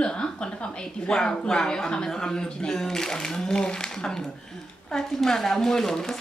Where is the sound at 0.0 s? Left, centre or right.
Left.